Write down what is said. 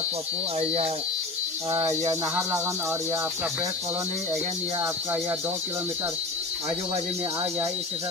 पप्पू या नाहरलागुन और यह आपका press colony again यह आपका यह 2 किलोमीटर आजू बाजू में आ गया है। इसके साथ।